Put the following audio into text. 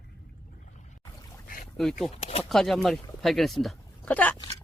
여기 또 박하지 한 마리 발견했습니다. 가자!